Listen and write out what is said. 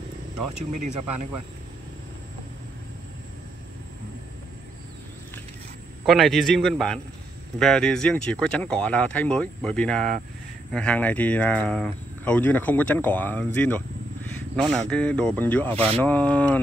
Đó, chữ Made in Japan đấy các bạn. Con này thì zin nguyên bản. Về thì riêng chỉ có chắn cỏ là thay mới, bởi vì là hàng này thì là hầu như là không có chắn cỏ zin rồi. Nó là cái đồ bằng nhựa và nó.